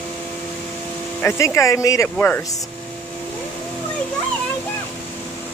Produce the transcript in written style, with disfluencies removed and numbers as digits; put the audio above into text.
I think I made it worse.